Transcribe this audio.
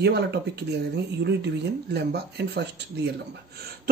ये वाला topic clear करेंगे, unit division lemma and first real number.